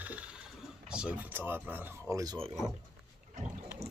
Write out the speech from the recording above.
Super tired, man. Ollie's woken up.